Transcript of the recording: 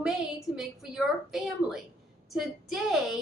Made to make for your family. Today,